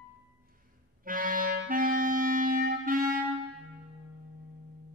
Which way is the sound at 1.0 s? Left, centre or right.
Right.